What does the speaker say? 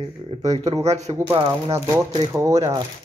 El protector bucal se ocupa unas 2, 3 horas.